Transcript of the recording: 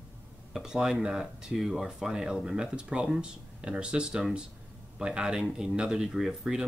Applying that to our finite element methods problems and our systems by adding another degree of freedom.